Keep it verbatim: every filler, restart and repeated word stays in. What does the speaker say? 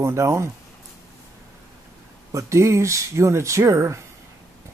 Going down. But these units here.